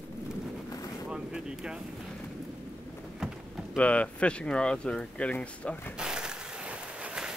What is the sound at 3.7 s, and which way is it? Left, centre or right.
Speech, centre.